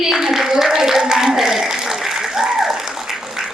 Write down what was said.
ಮತ್ತು ಗೌರವ ಇದ್ರಲ್ಲಿ ಕಾಣ್ತಾ ಇದೆ.